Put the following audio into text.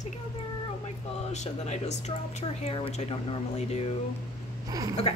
Together, oh my gosh. And then I just dropped her hair, which I don't normally do. Okay.